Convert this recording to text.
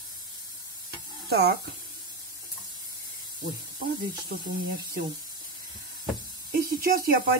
Так. Ой, падает что-то у меня все. И сейчас я